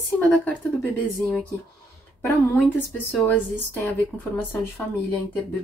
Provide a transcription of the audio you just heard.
Cima da carta do bebezinho aqui. Para muitas pessoas, isso tem a ver com formação de família, em ter